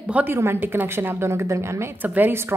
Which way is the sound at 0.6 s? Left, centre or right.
Right.